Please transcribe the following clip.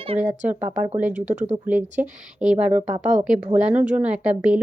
করে যাচ্ছে, ওর পাপার কোলে জুতো টুতো খুলে দিচ্ছে। এইবার ওর পাপা ওকে ভোলানোর জন্য একটা বেলুন।